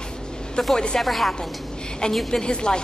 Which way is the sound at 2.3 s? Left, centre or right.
Left.